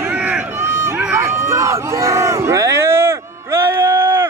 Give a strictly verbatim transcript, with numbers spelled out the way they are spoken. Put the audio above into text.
Let's go, D! Greer! Greer!